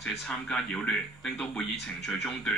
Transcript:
者參加擾亂，令到會議程序中斷。